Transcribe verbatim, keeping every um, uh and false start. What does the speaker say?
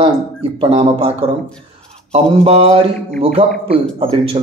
இப்போ நாம பார்க்குறோம். அம்பாரி முகப்பு அப்படின்னு சொல்லி.